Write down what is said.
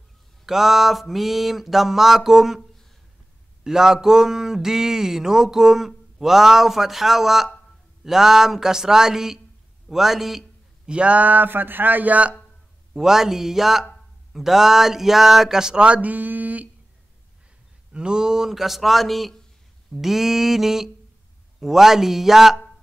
Kaf mim dammakum, lakum dinukum. Waw fatha wa, lam kasra li, wali, ya fatha ya, waliya, dal ya kasra di, nun kasra ni, dini, waliya.